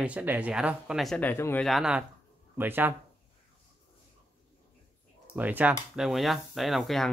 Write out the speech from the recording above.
Mình sẽ để rẻ thôi, con này sẽ để cho người giá là 700. 700 đây mọi người nhá. Đây là một cây hàng.